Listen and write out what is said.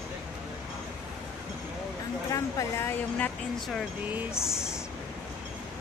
Ang tram pala, yung not in service.